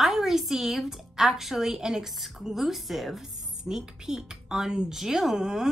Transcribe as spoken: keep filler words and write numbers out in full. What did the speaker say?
I received actually an exclusive sneak peek on June.